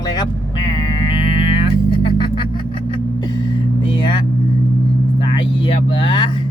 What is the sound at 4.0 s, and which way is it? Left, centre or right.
Vehicle, left.